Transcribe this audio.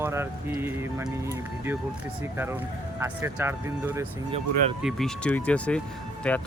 আর কি মানে ভিডিও করতেছি, কারণ আজকে 4 দিন ধরে সিঙ্গাপুরে আর কি বৃষ্টি হইতেছে। তো এত।